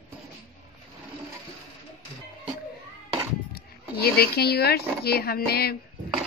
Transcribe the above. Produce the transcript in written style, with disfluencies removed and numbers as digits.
ये देखें व्यूअर्स, ये हमने।